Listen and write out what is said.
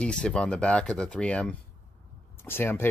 Adhesive on the back of the 3M sandpaper.